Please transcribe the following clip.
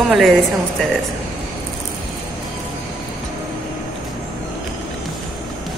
¿Cómo le dicen ustedes?